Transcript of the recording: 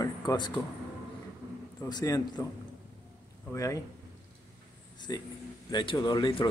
Costco 200. ¿Lo ve ahí? Sí, le echo 2 litros.